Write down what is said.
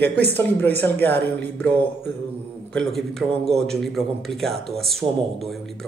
Questo libro di Salgari è un libro, quello che vi propongo oggi è un libro complicato, a suo modo è un libro